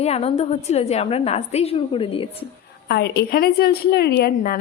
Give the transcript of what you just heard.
আনন্দ হচ্ছিল যে আমরা নাচতেই শুরু করে দিয়েছি। আর এখানে চলছিল রিয়ার নানা।